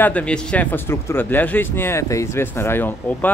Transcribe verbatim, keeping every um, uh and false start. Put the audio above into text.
Рядом есть вся инфраструктура для жизни, это известный район Оба.